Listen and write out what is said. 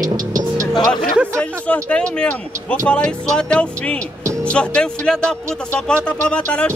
Maldito seja o sorteio mesmo, vou falar isso até o fim. Sorteio filha da puta, só bota pra batalhar os